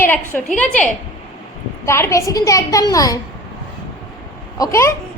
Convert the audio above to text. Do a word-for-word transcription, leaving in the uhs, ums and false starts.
একশো, ঠিক আছে? তার বেশি কিন্তু একদম নয়, ওকে?